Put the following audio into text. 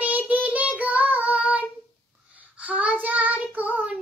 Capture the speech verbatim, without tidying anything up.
দিলে গান, হাজার কোন।